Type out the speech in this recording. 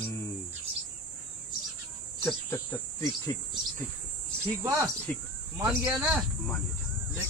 चल चल चल, ठीक ठीक ठीक। ठीक बा? ठीक। मान गया ना? मान गया।